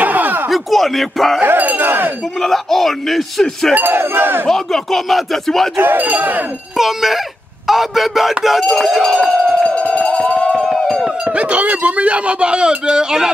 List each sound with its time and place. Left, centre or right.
0.0 s a sound: right
0.5 s speech: centre
1.4 s clink: right
2.4 s speech: centre
3.7 s clink: right
4.5 s speech: centre
5.8 s speech: right
6.8 s speech: centre
9.3 s crowd: centre
9.7 s a sound: left
10.5 s a sound: centre
11.2 s speech: right